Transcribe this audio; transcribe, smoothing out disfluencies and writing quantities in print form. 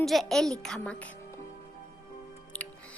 Önce el yıkamak.